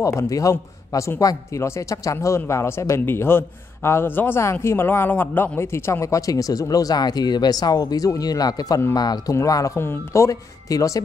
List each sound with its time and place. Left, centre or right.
0.0 s a man's voice: left
9.3 s speech: left